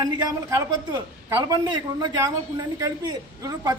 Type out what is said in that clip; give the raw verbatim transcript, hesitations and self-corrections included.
అన్ని గ్రామాలు కలపద్దు, కలపండి. ఇక్కడ ఉన్న గ్రామాలు కొన్ని అన్ని కలిపి ఇక్కడ.